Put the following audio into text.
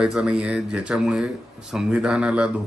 नाही आहे ज्याच्यामुळे संविधानाला धोका.